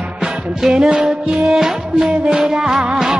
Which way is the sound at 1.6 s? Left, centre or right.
Centre.